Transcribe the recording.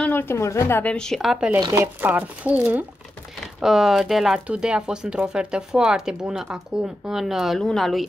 În ultimul rând avem și apele de parfum de la Today, a fost într-o ofertă foarte bună acum în luna lui.